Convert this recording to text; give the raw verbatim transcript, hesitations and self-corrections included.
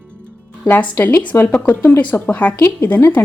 ಲಾಸ್ಟಲ್ಲಿ ಸ್ವಲ್ಪ ಕೊತ್ತಂಬರಿ ಸೊಪ್ಪು ಹಾಕಿ ಇದನ್ನು.